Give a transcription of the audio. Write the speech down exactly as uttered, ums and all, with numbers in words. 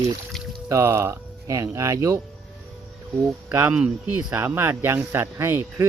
บต่อแห่งอายุ ถูกกรรมที่สามารถยังสัตว์ให้เคลื่อน